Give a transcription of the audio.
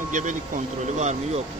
Gebelik kontrolü var mı yok mu?